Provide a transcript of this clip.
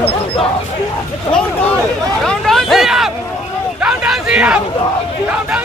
Down, down, CM! Down, down, CM! Down, down.